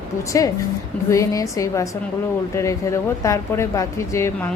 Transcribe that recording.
পুছে ধুয়ে নিয়ে সেই বাসনগুলো উল্টে রেখে দেবো। তারপরে বাকি যে